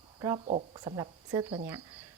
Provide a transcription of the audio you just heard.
รอบอกสำหรับเสื้อตัวนี้